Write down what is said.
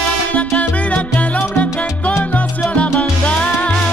Mira que el hombre que conoció la maldad.